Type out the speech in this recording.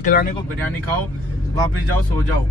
खिलाने को, बिरयानी खाओ, वापस जाओ, सो जाओ।